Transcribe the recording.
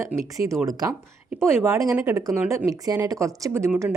Mix ചെയ്ത് കൊടുക്കാം. ഇപ്പോൾ ഒരുപാട് ഇങ്ങനെ കിടക്കുന്നതുകൊണ്ട് മിക്സ് ചെയ്യാനായിട്ട് കുറച്ച് ബുദ്ധിമുട്ടുണ്ട്.